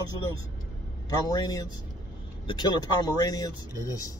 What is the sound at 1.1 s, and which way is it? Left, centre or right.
A man's voice, centre.